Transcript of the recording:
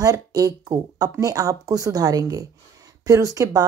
हर एक को अपने आप को सुधारेंगे, फिर उसके बाद।